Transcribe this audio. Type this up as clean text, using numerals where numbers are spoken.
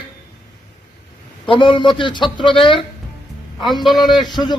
কোমলমতি ছাত্রদের আন্দোলনের সুযোগ।